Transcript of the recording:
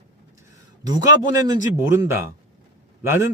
누가 보냈는지 모른다 라는.